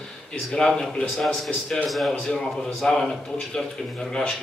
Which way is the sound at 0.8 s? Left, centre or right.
Centre.